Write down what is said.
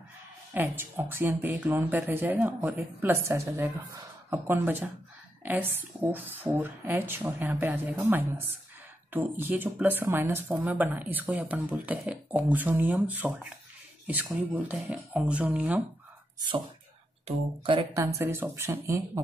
H, oxygen पे एक lone pair रह जाएगा और एक प्लस चार्ज आ जाएगा। अब कौन बचा, SO4H और यहाँ पे आ जाएगा माइनस। तो ये जो प्लस और माइनस फॉर्म में बना इसको ही अपन बोलते हैं ऑक्सोनियम सॉल्ट, इसको ही बोलते हैं ऑक्सोनियम सॉल्ट। तो correct answer is option A.